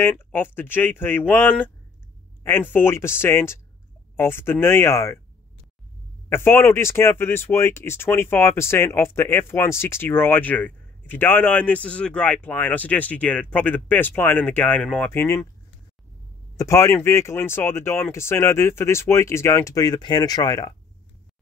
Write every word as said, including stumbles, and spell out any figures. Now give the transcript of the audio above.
Off the G P one and forty percent off the Neo. Our final discount for this week is twenty-five percent off the F one sixty Raiju. If you don't own this, this is a great plane. I suggest you get it. Probably the best plane in the game, in my opinion. The podium vehicle inside the Diamond Casino for this week is going to be the Penetrator.